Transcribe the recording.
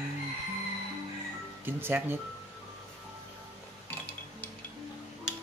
Chính xác nhất.